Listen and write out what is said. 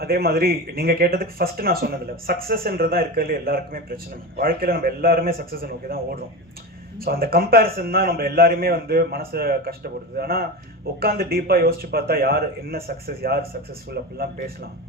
அதே மாதிரி நீங்கள் கேட்டதுக்கு ஃபர்ஸ்ட் நான் சொன்னதில்ல, சக்ஸஸ்ன்றதான் இருக்கிறதுல எல்லாருக்குமே பிரச்சனை. வாழ்க்கையில் நம்ம எல்லாருமே சக்ஸஸ் நோக்கி தான் ஓடுறோம். ஸோ அந்த கம்பேரிசன் தான் நம்ம எல்லாருமே வந்து மனசை கஷ்டப்படுது. ஆனால் உட்காந்து டீப்பாக யோசிச்சு பார்த்தா யார் என்ன சக்ஸஸ், யார் சக்ஸஸ்ஃபுல் அப்படிலாம் பேசலாம்.